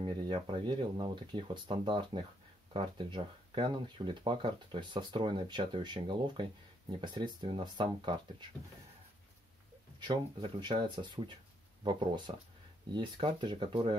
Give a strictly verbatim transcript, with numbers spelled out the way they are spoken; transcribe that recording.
Мере, я проверил на вот таких вот стандартных картриджах Canon, Hewlett Packard, то есть со встроенной печатающей головкой непосредственно в сам картридж. В чем заключается суть вопроса? Есть картриджи, которые